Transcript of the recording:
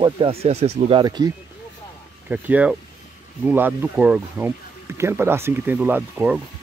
Pode ter acesso a esse lugar aqui, que aqui é do lado do córrego. É um pequeno pedacinho que tem do lado do córrego.